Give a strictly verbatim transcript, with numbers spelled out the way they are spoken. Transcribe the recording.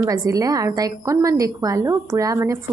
বাজিলে আৰু তাইক অকণমান দেখুৱালোঁ, পূৰা মানে।